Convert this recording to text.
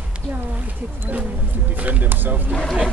To defend themselves.